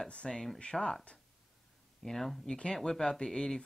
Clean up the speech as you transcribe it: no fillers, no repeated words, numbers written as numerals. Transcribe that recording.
Same shot. You know, you can't whip out the 80.